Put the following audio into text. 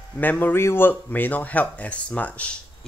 Memory work may not help as much.